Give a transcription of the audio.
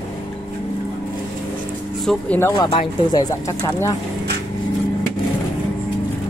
Súp inox là 304 dày dặn chắc chắn nhá.